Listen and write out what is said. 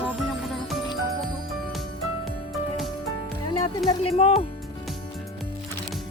Grabe yung bulan ng agad, oh. Ayaw natin Merly mo.